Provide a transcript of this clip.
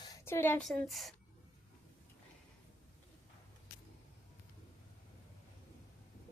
Two redemptions.